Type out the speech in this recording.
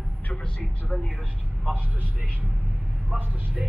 To proceed to the nearest muster station. Muster station.